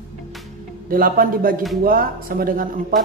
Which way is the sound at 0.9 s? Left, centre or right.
Right.